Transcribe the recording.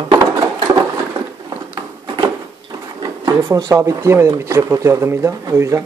Telefonu sabitleyemedim bir tripod yardımıyla. O yüzden.